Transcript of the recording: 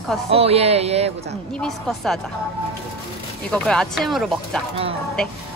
예, 보자. 응, 히비스커스 하자. 이거 그걸 아침으로 먹자. 어. 어때?